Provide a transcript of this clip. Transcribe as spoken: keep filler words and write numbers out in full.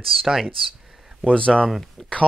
States was um,